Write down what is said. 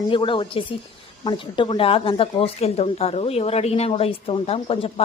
కూడా వచ్చేసి మన చుట్టుకుండే ఆకంతా కోసుకెళ్తుంటారు. ఎవరు అడిగినా కూడా ఇస్తూ ఉంటాం. కొంచెం.